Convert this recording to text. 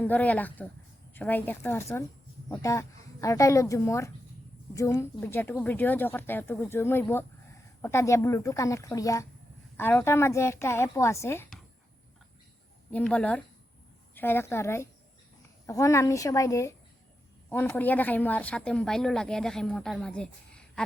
সুন্দর হইয়া লাগতো, সবাই দেখতে পারছেন ওটা। আর ওটা হইলো জুমর জুম, যেটুকু ভিডিও যখন ততটুকু জুম হইব। ওটা দিয়া ব্লুটুথ কানেক্ট করিয়া। আর ওটার মাঝে একটা অ্যাপও আছে গিম্বলর, সবাই দেখতে পারাই। এখন আমি সবাই অন করিয়া দেখাইমু, আর সাথে মোবাইলও লাগিয়া দেখাইমু ওটার মাঝে। আর।